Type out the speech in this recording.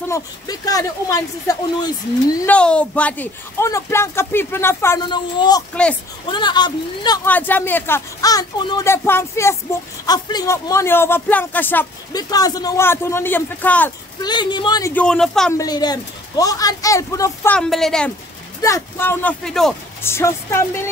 Unu, because the woman she say unu is nobody. Unu planka people in a foreign, unu workless. Unu not have nothing in Jamaica. And unu dey on Facebook a fling up money over planka shop because unu want unu name to call. Fling the money go unu family them. Go and help unu family them. That's what unu fi do. Trust and believe.